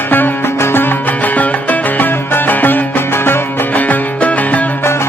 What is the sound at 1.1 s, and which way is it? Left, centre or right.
Music, left.